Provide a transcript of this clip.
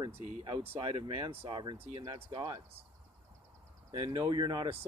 Outside of man's sovereignty, and that's God's. And no, you're not a